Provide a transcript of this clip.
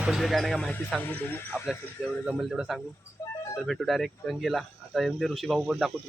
पण ते काय ना काय माहिती सांगू, बघू आपल्या जेवढं जमेल तेवढं सांगू. नंतर भेटू डायरेक्ट गंगेला. आता येऊन ते ऋषी भाऊ पण दाखवतो.